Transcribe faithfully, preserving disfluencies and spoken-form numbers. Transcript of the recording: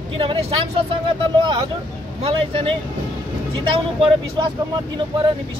किनभने सांसदसँग त ल हजुर मलाई चाहिँ नि जिताउनु पर्यो, विश्वासको मत दिनु पर्यो नि।